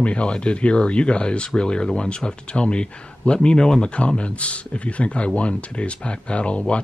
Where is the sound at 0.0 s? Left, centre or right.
Left.